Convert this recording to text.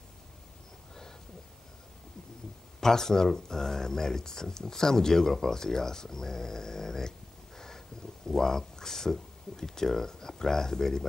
Personal merits. Some geographers, yes, may make works which applies very